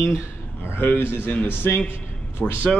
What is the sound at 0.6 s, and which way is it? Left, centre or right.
A man's voice, left.